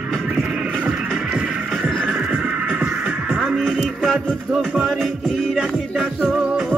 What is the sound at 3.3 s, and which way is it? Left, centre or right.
Music, centre.